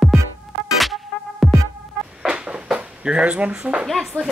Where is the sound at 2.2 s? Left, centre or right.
Right.